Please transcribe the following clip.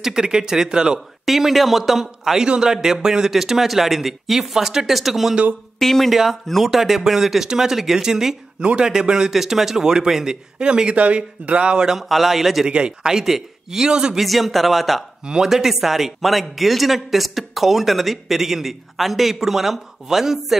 Cricket చరిత్రలో team India మొత్తం 578 test మ్యాచ్లు ఆడింది. ఈ ఫస్ట్ టెస్టుకు ముందు team India 178 test మ్యాచ్లు గెలిచింది, 178 టెస్ట్ మ్యాచ్లు ఓడిపోయింది. ఇక మిగతావి డ్రా అవ్వడం అలా ఇలా జరిగాయి. అయితే ఈరోజు విజయం తర్వాత మొదటిసారి మన గెలిచిన టెస్ట్ కౌంట్ అన్నది పెరిగింది. అంటే ఇప్పుడు మనం 1